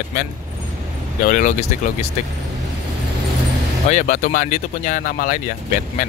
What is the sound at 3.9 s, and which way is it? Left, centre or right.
Speech, left.